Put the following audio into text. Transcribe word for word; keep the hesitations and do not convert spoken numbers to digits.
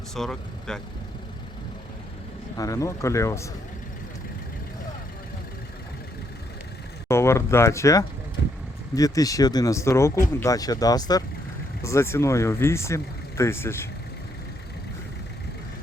сорок п'ять. Renault Koleos. Овер Dacia дві тисячі одинадцятого року, Dacia Duster за ціною вісім тисяч.